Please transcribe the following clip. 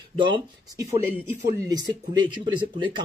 Donc, il faut laisser couler. Tu peux laisser couler quand